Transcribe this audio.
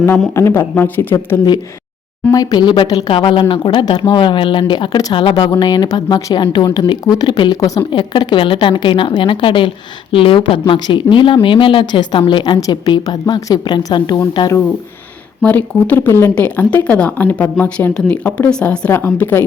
ఉన్నాము అని పద్మాక్షి చెప్తుంది. అమ్మాయి పెళ్లి బట్టలు కావాలన్నా కూడా ధర్మవరం వెళ్ళండి, అక్కడ చాలా బాగున్నాయని పద్మాక్షి అంటూ ఉంటుంది. కూతురి పెళ్లి కోసం ఎక్కడికి వెళ్ళటానికైనా వెనకాడే లేవు పద్మాక్షి, నీలా మేమేలా చేస్తాంలే అని చెప్పి పద్మాక్షి ఫ్రెండ్స్ అంటూ ఉంటారు. మరి కూతురు పెళ్ళంటే అంతే కదా అని పద్మాక్షి అంటుంది. అప్పుడే సహస్ర, అంబిక.